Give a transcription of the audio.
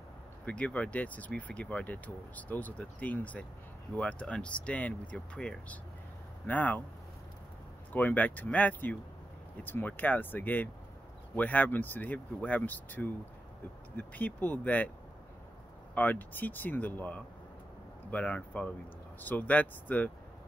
Forgive our debts as we forgive our debtors. Those are the things that you have to understand with your prayers. Now, going back to Matthew, it's more callous again. What happens to the hypocrite? What happens to the people that are teaching the law but aren't following the law? So that's the